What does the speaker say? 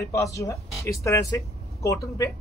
पास जो है इस तरह से कॉटन पे।